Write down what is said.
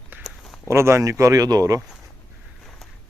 Oradan yukarıya doğru.